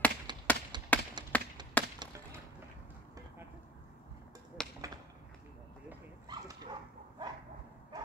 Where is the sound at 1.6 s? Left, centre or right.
Centre.